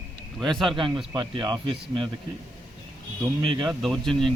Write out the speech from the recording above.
YSR Congress party office మీదకి దొమ్మిగా దౌర్జన్యంగా.